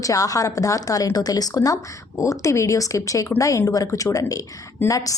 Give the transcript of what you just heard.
ఆహార పదార్థాలేంటో తెలుసుకుందాం. పూర్తి వీడియో స్కిప్ చేయకుండా ఎండ్ వరకు చూడండి. నట్స్.